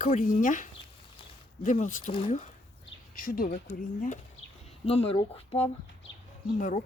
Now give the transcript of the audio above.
Коріння. Демонструю. Чудове коріння. Номерок впав. Номерок.